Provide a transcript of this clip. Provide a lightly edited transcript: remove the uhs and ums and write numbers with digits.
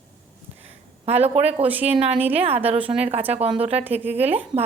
ভালো করে কষিয়ে না নিলে আদা রসুনের কাঁচা গন্ধটা ঠেকে গেলে।